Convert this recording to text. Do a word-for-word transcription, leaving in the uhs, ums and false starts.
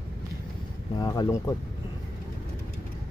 Nakakalungkot.